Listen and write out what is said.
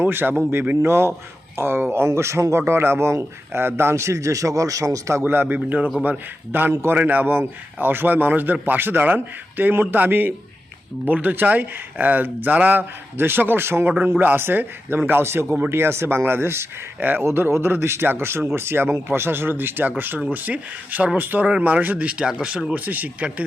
মানুষ এবং বিভিন্ন অঙ্গ সংগঠন এবং দানশীল যে সকল সংস্থাগুলা বিভিন্ন রকমের দান করেন এবং অসহায় মানুষদের পাশে দাঁড়ান। তো এই মুহূর্তে আমি বলতে চাই, যারা যে সকল সংগঠনগুলো আছে, যেমন গাউসিয়া কমিটি আছে বাংলাদেশ, ওদের দৃষ্টি আকর্ষণ করছি এবং প্রশাসনের দৃষ্টি আকর্ষণ করছি, সর্বস্তরের মানুষের দৃষ্টি আকর্ষণ করছি, শিক্ষার্থী।